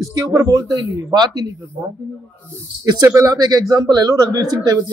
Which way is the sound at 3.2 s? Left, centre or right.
Right.